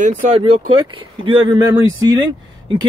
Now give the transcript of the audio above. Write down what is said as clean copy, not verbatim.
Inside real quick, you do have your memory seating. In case